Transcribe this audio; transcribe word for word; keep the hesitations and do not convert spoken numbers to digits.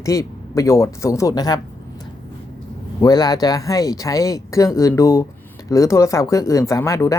ที่ประโยชน์สูงสุดนะครับ เวลาจะให้ใช้เครื่องอื่นดู หรือโทรศัพท์เครื่องอื่นสามารถดูได้